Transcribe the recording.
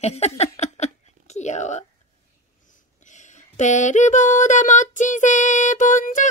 귀여워. 배르보다 멋진 새 본 적.